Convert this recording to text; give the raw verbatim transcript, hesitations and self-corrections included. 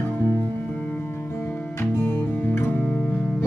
(no speech)